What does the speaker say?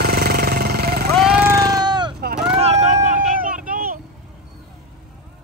بھر دو، بھر دو، بھر دو۔